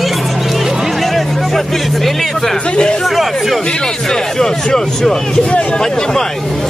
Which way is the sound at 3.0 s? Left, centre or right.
Centre.